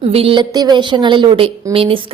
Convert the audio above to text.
വില്ലത്തി വേഷങ്ങളിലൂടെ.